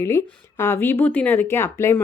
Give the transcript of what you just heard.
ಹೇಳಿ ವಿಭೂತಿನ ಅದಕ್ಕೆ ಅಪ್ಲೈ.